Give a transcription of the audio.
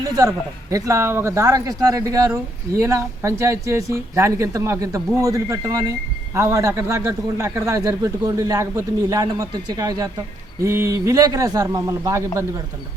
జరపటం. ఇట్లా ఒక దారం కృష్ణారెడ్డి గారు ఈయన పంచాయతీ చేసి దానికి ఇంత మాకు ఇంత భూమి వదిలిపెట్టమని, వాడు అక్కడ దాకా కట్టుకోండి, అక్కడ దాకా జరిపెట్టుకోండి, లేకపోతే మీ ల్యాండ్ మొత్తం చికాకు చేస్తాం. ఈ విలేకరే సార్ మమ్మల్ని బాగా ఇబ్బంది పెడుతుండ్రు.